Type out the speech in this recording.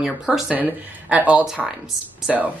your person at all times. So.